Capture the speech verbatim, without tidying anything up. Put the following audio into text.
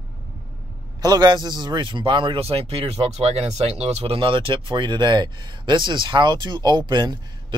Hello guys, this is Reese from Bommarito Saint Peter's Volkswagen in Saint Louis with another tip for you today. This is how to open the